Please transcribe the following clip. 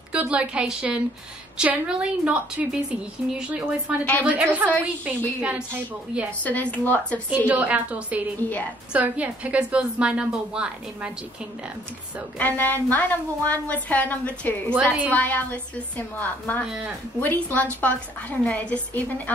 Good location. Generally not too busy. You can usually always find a table. Like every time we've been, we found a table. Yeah. So there's lots of seating. Indoor, outdoor seating. Yeah. So yeah, Pecos Bill's is my number one in Magic Kingdom. It's so good. And then my number one was her number two. So that's why our list was similar. Woody's Lunchbox, I don't know, just even